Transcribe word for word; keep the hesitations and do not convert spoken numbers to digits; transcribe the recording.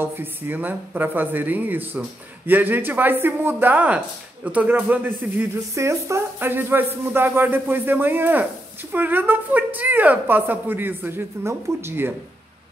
Oficina para fazerem isso. E a gente vai se mudar. Eu tô gravando esse vídeo sexta, a gente vai se mudar agora depois de manhã. Tipo, a gente não podia passar por isso, a gente não podia.